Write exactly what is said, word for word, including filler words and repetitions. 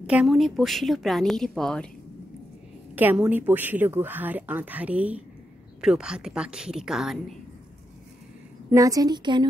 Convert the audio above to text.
কেমনে পশিল প্রাণের পর, কেমনে পশিল গুহার আঁধারে প্রভাত পাখির গান। না জানি কেন।